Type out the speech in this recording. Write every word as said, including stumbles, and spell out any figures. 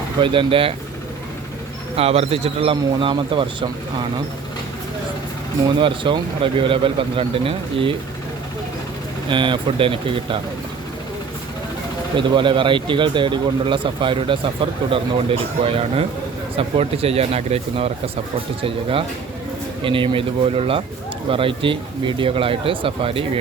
അപ്പോൾ ഇതെന്റെ ആവർത്തിച്ചിട്ടുള്ള മൂന്നാമത്തെ വർഷം ആണ്. മൂന്ന് വർഷവും റബീഉൽ അവ്വൽ പന്ത്രണ്ടിന് ഈ ഫുഡ് എനിക്ക് കിട്ടാറുണ്ട്. അപ്പോൾ ഇതുപോലെ വെറൈറ്റികൾ തേടിക്കൊണ്ടുള്ള സഫാരിയുടെ സഫർ തുടർന്നുകൊണ്ടിരിക്കുകയാണ്. സപ്പോർട്ട് ചെയ്യാൻ ആഗ്രഹിക്കുന്നവർക്ക് സപ്പോർട്ട് ചെയ്യുക. ഇനിയും ഇതുപോലുള്ള വെറൈറ്റി വീഡിയോകളായിട്ട് സഫാരി.